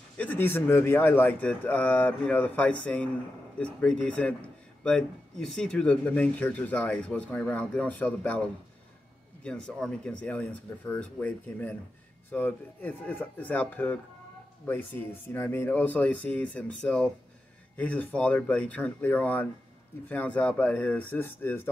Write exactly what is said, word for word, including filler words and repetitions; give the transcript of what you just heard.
It's a decent movie. I liked it. Uh, you know, the fight scene is pretty decent, but you see through the, the main character's eyes what's going around. They don't show the battle against the army against the aliens when the first wave came in. So it's it's it's output what he sees. You know what I mean? Also, he sees himself. He's his father, but he turned later on. He finds out by his his